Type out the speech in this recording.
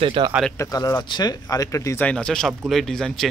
এটা আরেকটা কালার আছে, আরেকটা ডিজাইন আছে, সবগুলোই ডিজাইন চেঞ্জ।